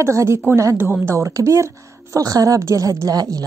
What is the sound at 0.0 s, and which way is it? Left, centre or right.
A woman's voice, right.